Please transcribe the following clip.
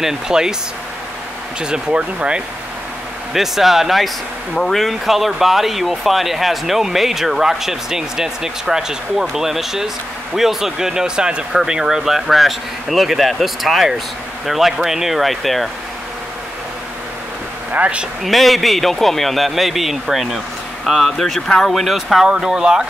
In place, which is important, right? This nice maroon color body, you will find it has no major rock chips, dings, dents, nicks, scratches, or blemishes. Wheels look good, no signs of curbing or road rash. And look at that, those tires, they're like brand new right there. Actually, maybe, don't quote me on that, maybe brand new. There's your power windows, power door locks.